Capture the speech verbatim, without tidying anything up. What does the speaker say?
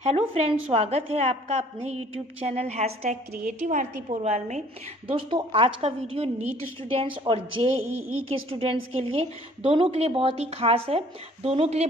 Hello friends, स्वागत है आपका अपने YouTube channel hashtag creative Aarti Porwal में। दोस्तों, आज का video NEET students और जेईई के स्टूडेंट्स के लिए, दोनों के लिए बहुत ही खास है। दोनों के लिए।